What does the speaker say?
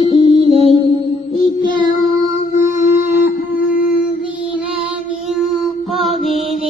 إليك وما أنزل من قبلك.